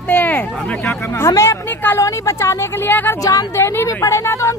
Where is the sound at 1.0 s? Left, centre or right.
Left.